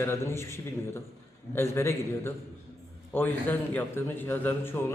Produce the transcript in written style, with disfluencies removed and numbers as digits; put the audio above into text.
Yaradığını hiçbir şey bilmiyorduk. Ezbere gidiyorduk. O yüzden yaptığımız cihazların çoğunu